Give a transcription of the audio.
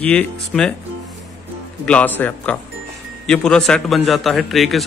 ये इसमें ग्लास है आपका। ये पूरा सेट बन जाता है ट्रे के।